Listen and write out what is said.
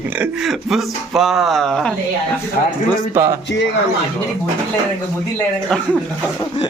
புஷ்பா புஷ்பா. புத்தி இல்லை எனக்கு, புத்தி இல்லை எனக்கு.